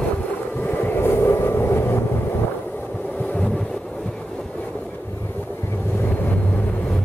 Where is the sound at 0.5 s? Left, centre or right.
Left.